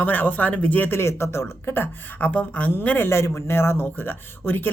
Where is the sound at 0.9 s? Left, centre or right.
Left.